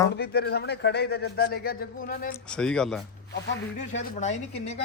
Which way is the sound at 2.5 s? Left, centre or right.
Centre.